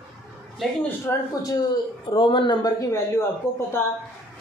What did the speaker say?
लेकिन स्टूडेंट कुछ Roman number की वैल्यू आपको पता।